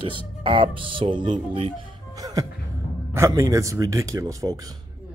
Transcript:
It's absolutely, I mean, it's ridiculous, folks.